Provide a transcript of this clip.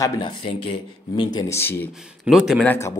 K'a bɛna fɛn kɛ min tɛ nin si ye. N'o tɛmɛna ka bɔ.